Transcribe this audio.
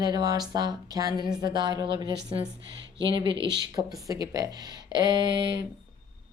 Varsa kendiniz de dahil olabilirsiniz. Yeni bir iş kapısı gibi.